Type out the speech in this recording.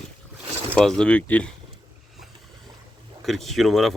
Fazla büyük değil. 42 numara.